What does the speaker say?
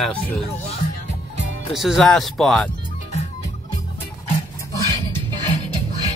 This is our spot.